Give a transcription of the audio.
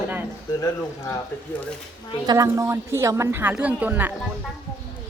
ตื่นแล้วลุงพาไปเที่ยวเลย กำลังนอนพี่เอวมันหาเรื่องจนน่ะ ตั้งวงอยู่